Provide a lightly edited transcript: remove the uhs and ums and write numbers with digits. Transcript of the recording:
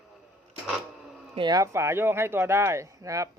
นี่ครับฝาโยกให้ตัวได้นะครับ